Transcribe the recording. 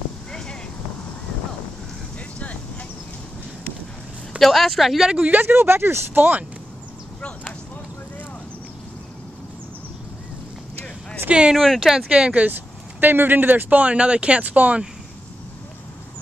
Yo, Ass Crack, you guys gotta go back to your spawn. Bro, our spawn's where they are. It's getting into an intense game because they moved into their spawn and now they can't spawn.